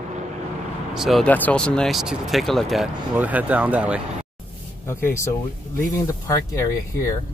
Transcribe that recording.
So that's also nice to take a look at. We'll head down that way. Okay, so leaving the park area here.